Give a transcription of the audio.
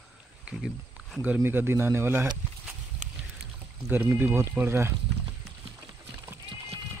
क्योंकि गर्मी का दिन आने वाला है। गर्मी भी बहुत पड़ रहा है।